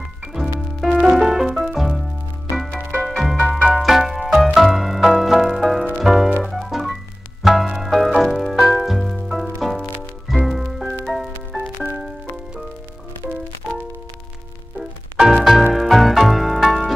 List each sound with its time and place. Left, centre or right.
0.3 s music: centre
3.1 s music: centre
11.5 s music: right
14.8 s music: centre